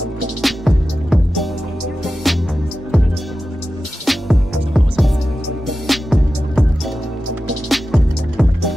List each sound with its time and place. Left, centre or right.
0.4 s music: centre
4.0 s music: centre
7.7 s music: centre